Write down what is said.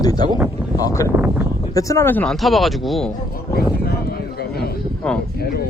도 있다고? 아, 그래? 베트남에서는 안 타봐가지고. 베트남 가면 배로.